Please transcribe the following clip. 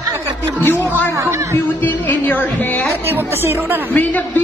You are computing in your head. Zero na. May.